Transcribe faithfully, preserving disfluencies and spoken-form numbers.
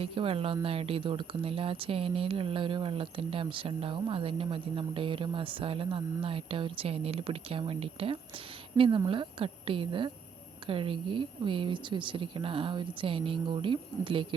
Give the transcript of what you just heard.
വെള്ളമൊന്നും ആഡ് ചെയ്ത് കൊടുക്കുന്നില്ല. ആ ചേനയിലുള്ള ഒരു വെള്ളത്തിന്റെ അംശം ഉണ്ടാവും, അതുതന്നെ മതി നമ്മുടെ ഈ ഒരു മസാല നന്നായിട്ട് ആ ഒരു ചേനയിൽ പിടിക്കാൻ വേണ്ടിയിട്ട്. ഇനി നമ്മൾ കട്ട് ചെയ്ത് കഴുകി വേവിച്ച് വെച്ചിരിക്കുന്ന ആ ഒരു ചേനയും കൂടി ഇതിലേക്ക്.